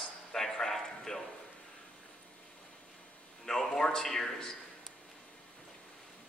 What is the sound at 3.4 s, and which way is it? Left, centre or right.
A man's voice, centre.